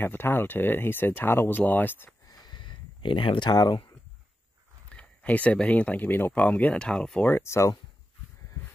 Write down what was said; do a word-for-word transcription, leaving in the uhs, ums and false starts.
Have the title to it. He said title was lost. He didn't have the title. He said, but he didn't think it'd be no problem getting a title for it. So.